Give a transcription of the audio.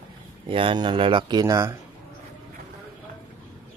Yan, nalalaki na.